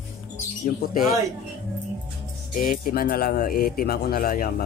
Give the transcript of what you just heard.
Yung puti, itiman ko na lang yan.